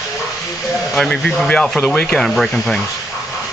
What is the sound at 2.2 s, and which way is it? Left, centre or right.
Speech, centre.